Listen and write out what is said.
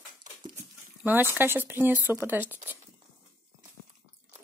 Молочка сейчас принесу, подождите.